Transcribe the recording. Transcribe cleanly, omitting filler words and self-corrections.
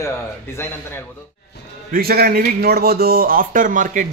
Design ಅಂತಾನೆ ಹೇಳ್ಬೋದು. ವೀಕ್ಷಕರೇ, ನೀವೀಗ ನೋಡ್ಬೋದು ಆಫ್ಟರ್ ಮಾರ್ಕೆಟ್.